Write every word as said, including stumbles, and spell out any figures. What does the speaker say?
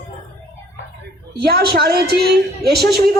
या शाळेची यशस्वी.